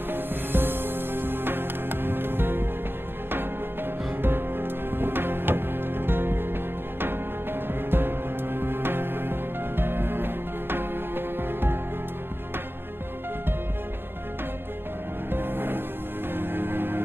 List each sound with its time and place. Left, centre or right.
0.1 s music: right
4.2 s music: right
7.6 s music: right
15.2 s music: right